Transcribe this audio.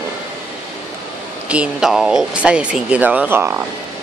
見到西鐵線見到一個。